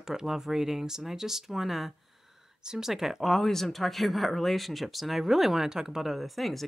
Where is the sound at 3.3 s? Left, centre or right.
Centre.